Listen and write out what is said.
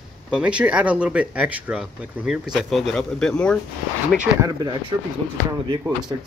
But make sure you add a little bit extra, like from here, because I filled it up a bit more. Just make sure you add a bit extra, because once you turn on the vehicle, it starts